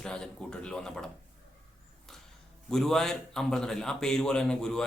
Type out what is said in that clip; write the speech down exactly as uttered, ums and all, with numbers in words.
രാജൻ കൂട്ടുകെട്ടിൽ വന്ന പടം ഗുരുവായൂർ അമ്പലനടയിൽ. ആ പേര് പോലെ തന്നെ ഗുരുവായൂർ.